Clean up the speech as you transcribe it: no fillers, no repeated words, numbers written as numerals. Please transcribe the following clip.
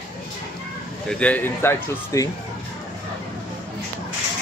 姐姐 inside 出 sting。